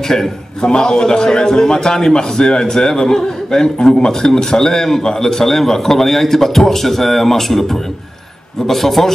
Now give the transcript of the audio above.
כן, ומה עוד אחרי זה, ומתי אני מחזיר את זה, והוא מתחיל לצלם והכל, ואני הייתי בטוח שזה משהו לפורים. ובסופו.